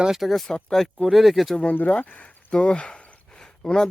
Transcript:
চ্যানেলটাকে সাবস্ক্রাইব করে রেখেছো বন্ধুরা, তো ওনার।